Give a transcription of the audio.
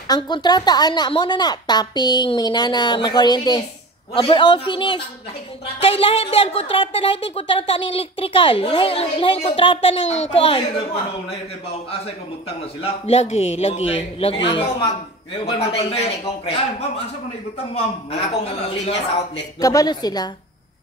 Ang kontrata ana mo na tapping, mga nana, makuryente. Overall finish. Kay lahi ba ang kontrata, lahi ba ang kontrata ng electrical? Lahi ang kontrata ng kuan. Kay baong asay pamutang na sila. Lagi, lagi, lagi. Ako magpatay nga ni concrete. Ay, ma'am, asa pa na ibutang, ma'am? Ang akong linya sa outlet. Kabalo sila.